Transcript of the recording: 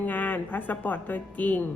งานพาสปอร์ตตัวจริง